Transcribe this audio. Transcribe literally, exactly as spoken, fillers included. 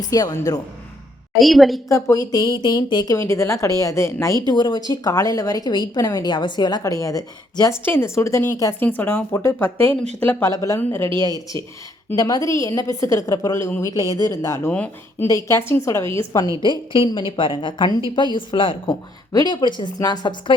ஈஸியாக வந்துடும். கை வலிக்க போய் தேய் தேயின்னு தேய்க்க வேண்டியதெல்லாம் கிடையாது. நைட்டு ஊற வச்சு காலையில் வரைக்கும் வெயிட் பண்ண வேண்டிய அவசியம்லாம் கிடையாது. ஜஸ்ட்டு இந்த சுடு தண்ணியை கேஸ்டிங் சோடாவும் போட்டு பத்தே நிமிஷத்தில் பளபளன்னு ரெடி ஆயிடுச்சு. இந்த மாதிரி எண்ணெய் பிசுக்கு இருக்கிற பொருள் உங்கள் வீட்டில் எது இருந்தாலும் இந்த கேஸ்டிங் சோடாவை யூஸ் பண்ணிவிட்டு க்ளீன் பண்ணி பாருங்கள். கண்டிப்பாக யூஸ்ஃபுல்லாக இருக்கும். வீடியோ பிடிச்சிருந்துச்சுன்னா சப்ஸ்கிரைப்.